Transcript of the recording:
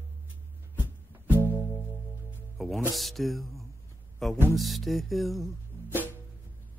I wanna still, I wanna still.